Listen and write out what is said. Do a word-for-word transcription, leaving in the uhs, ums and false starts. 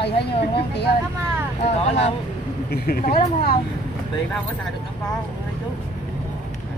Hãy nhường luôn chị ơi. Ờ, Đói lắm. Đói lắm phải không? Tiền đâu có xài được đâu con, hai chú.